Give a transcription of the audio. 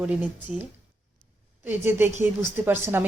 করে নিচ্ছি। তো এই যে দেখেই বুঝতে পারছেন আমি।